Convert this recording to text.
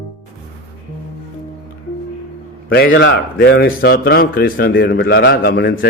Praise lord. దేవుని స్తోత్రం. క్రీస్తు దేవుని బిడ్డలారా గమనించండి.